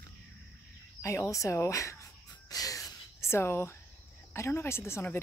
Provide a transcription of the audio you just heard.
I also, so I don't know if I said this on a video.